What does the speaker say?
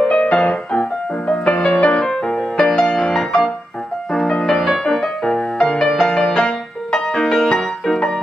(no speech)